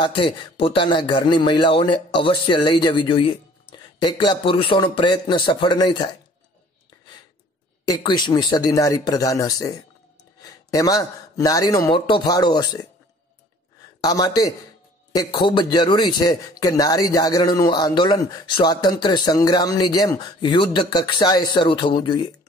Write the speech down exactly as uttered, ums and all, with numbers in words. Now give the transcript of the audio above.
સાથે પોતાના ઘરની મહિલાઓને અવશ્ય લઈ જવી જોઈએ. એકલા પુરુષોનો પ્રયત્ન સફળ નહીં થાય. એકવીસમી સદી નારી પ્રધાન હશે, એમાં નારીનો મોટો ફાળો હશે. આ માટે એ ખૂબ જરૂરી છે કે નારી જાગરણનું આંદોલન સ્વાતંત્ર્ય સંગ્રામની જેમ યુદ્ધ કક્ષાએ શરૂ થવું જોઈએ.